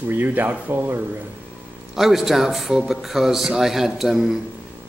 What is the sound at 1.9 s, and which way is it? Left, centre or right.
A man's voice, centre.